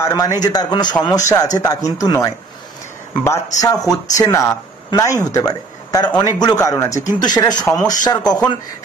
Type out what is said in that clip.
তার মানে যে তার কোনো সমস্যা আছে তা কিন্তু নয়। বাচ্চা হচ্ছে না, নাই হতে পারে, তার অনেকগুলো কারণ আছে, কিন্তু সেটা সমস্যার কখন